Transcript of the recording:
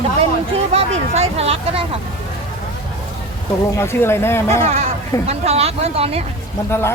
จะเป็นชื่อบ้าบิ่นไส้ทะลักก็ได้ค่ะ ตกลงเอาชื่ออะไรแน่แม่ มันทะลักแล้วตอนเนี้ย มันทะลัก